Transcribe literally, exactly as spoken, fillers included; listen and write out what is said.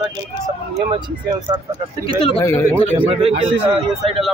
ଯେମିତି ସବୁ ନିୟମ ଅଛି, ସେ ଅନୁସାରେ। Vehicle inside.